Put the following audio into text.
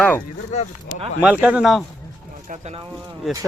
नाव, मालकाचं नाव? मालकाचं नाव.